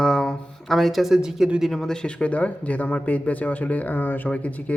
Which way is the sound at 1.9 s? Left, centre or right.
Centre.